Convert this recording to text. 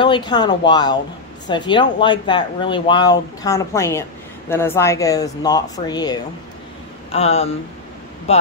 Really kind of wild. So if you don't like that really wild kind of plant, then a Zygo is not for you. But